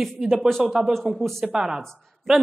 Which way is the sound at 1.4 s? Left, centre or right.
Centre.